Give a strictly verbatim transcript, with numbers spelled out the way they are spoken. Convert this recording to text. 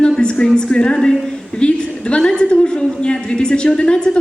Тернопільської міської ради від дванадцятого жовтня дві тисячі одинадцятого.